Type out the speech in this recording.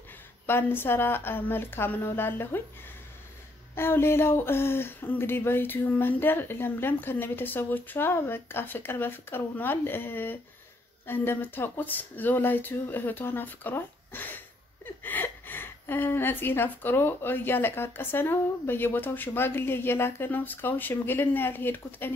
ባንሰራ መልካም ነው ላለሁኝ። ያው ሌላው እንግዲህ በዩቲዩብ መንደር ለምለም ከነ ቤተሰቦቿ በቃ ፍቅር በፍቅር ሆኗል። እንደምታውቁት ዞላ ዩቲዩብ እህቷን አፍቅሯል። ነፂን አፍቅሮ እያለቃቀሰ ነው። በየቦታው ሽማግሌ እየላከ ነው። እስካሁን ሽምግልና ያልሄድኩት እኔ።